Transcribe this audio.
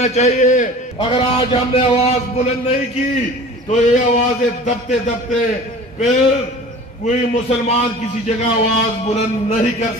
चाहिए। अगर आज हमने आवाज बुलंद नहीं की तो ये आवाजें दबते दबते फिर कोई मुसलमान किसी जगह आवाज बुलंद नहीं कर।